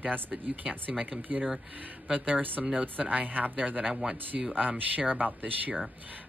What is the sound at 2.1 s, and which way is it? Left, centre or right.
Speech, right.